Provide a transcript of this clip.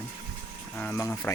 Mga fry.